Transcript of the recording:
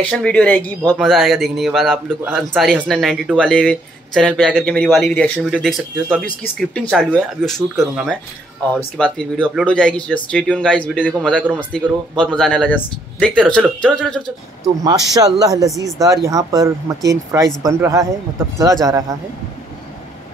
Reaction video रहेगी, बहुत मज़ा आएगा देखने के बाद। आप लोग अंसारी हसनैन 92 वाले चैनल पे आकर के मेरी वाली भी रिएक्शन वीडियो देख सकते हो। तो अभी उसकी स्क्रिप्टिंग चालू है, अभी वो शूट करूँगा मैं और उसके बाद फिर वीडियो अपलोड हो जाएगी। Just stay tune guys, video देखो, मज़ा करो, मस्ती करो, बहुत मज़ा आने वाला, जस्ट देखते रहो। चलो चलो चलो चलो चलो। तो माशाअल्लाह लजीजदार यहाँ पर मकेन फ्राइज़ बन रहा है, मतलब तला जा रहा है।